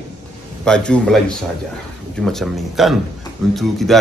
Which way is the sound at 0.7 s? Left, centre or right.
Centre.